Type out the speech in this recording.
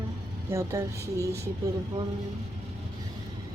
8시 21분.